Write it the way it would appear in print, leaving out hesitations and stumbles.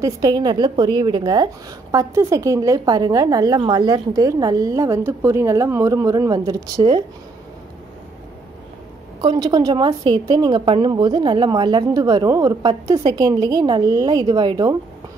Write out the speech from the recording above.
ஸ்டெயினரில் பொரிய விடுங்க. 10 செகண்ட்லேயே பாருங்கள், நல்லா மலர்ந்து நல்லா வந்து பொரி நல்லா மொறு மொறுன்னு வந்துருச்சு. கொஞ்சம் கொஞ்சமாக சேர்த்து நீங்கள் பண்ணும்போது நல்லா மலர்ந்து வரும். ஒரு 10 செகண்ட்லேயே நல்லா இதுவாகிடும்.